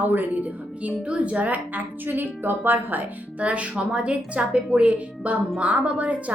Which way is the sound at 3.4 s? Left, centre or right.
Right.